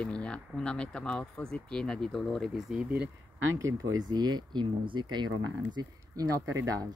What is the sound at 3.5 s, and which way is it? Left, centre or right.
Speech, right.